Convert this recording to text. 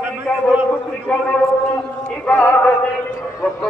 وشكرك وحسن عبادتك.